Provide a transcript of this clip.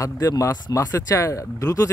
হাত দিয়ে মাছের দ্রুত।